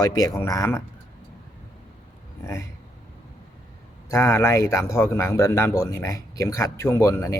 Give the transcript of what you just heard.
อยเปียกของน้ำอ่ะ ถ้าไล่ตามท่อขึ้นมาข้างด้านบนเห็นไหมเข็มขัดช่วงบนอันนี้